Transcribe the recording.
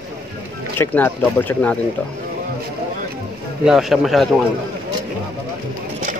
Check natin, double check natin to. Wala siya masyadong ano.